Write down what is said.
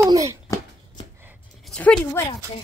Oh man, it's pretty wet out there.